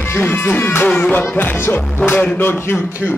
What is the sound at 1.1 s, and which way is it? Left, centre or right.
Music, left.